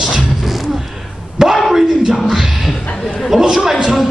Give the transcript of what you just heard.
Mind reading duck. And what's your name, sir?